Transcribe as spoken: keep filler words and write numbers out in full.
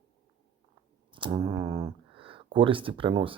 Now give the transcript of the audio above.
м, користі приносять.